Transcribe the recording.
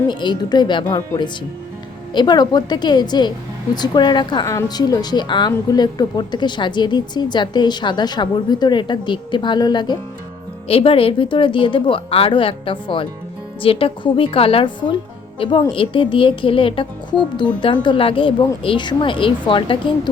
আমি এই দুটোই ব্যবহার করেছি। এবার ওপর থেকে যে কুচি করে রাখা আম ছিল সেই আমগুলো একটু ওপর থেকে সাজিয়ে দিচ্ছি, যাতে এই সাদা সাবুর ভিতরে এটা দেখতে ভালো লাগে। এবার এর ভিতরে দিয়ে দেব আরও একটা ফল, যেটা খুবই কালারফুল এবং এতে দিয়ে খেলে এটা খুব দুর্দান্ত লাগে এবং এই সময় এই ফলটা কিন্তু।